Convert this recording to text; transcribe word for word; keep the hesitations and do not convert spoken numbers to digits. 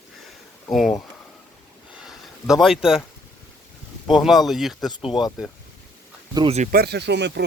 О. Давайте погнали їх тестувати. Друзі, перше, що ми.